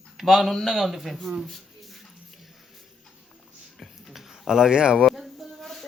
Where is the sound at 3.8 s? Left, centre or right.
Centre.